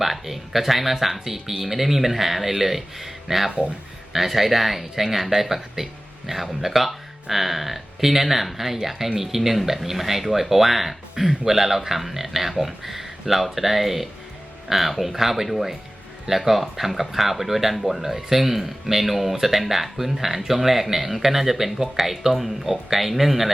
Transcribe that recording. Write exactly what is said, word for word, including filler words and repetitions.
บาทเอง ก็ใช้มา สามสี่ ปีไม่ได้มีปัญหาอะไรเลยนะครับผมนะใช้ได้ใช้งานได้ปกตินะครับผมแล้วก็ ที่แนะนำให้อยากให้มีที่นึ่งแบบนี้มาให้ด้วย เพราะว่า เวลาเราทำเนี่ยนะครับผม เราจะได้ หุงข้าวไปด้วย แล้วก็ทำกับข้าวไปด้วยด้านบนเลย ซึ่งเมนู standard พื้นฐานช่วงแรกเนี่ยก็น่าจะเป็นพวกไก่ต้มอกไก่นึ่งอะไร